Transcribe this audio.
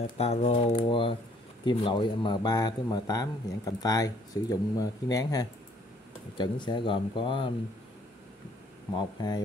Taro kim loại M3 tới M8 dạng cầm tay, sử dụng khí nén ha. Chuẩn sẽ gồm có 1, 2.